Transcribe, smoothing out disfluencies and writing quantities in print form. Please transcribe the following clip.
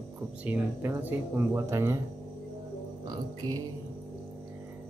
Cukup simpel sih pembuatannya. Oke.